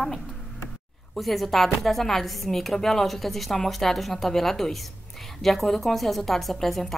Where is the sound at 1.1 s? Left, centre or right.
Centre.